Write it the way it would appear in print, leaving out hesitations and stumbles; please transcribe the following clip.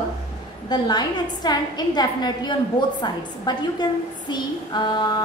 The line extends indefinitely on both sides, but you can see.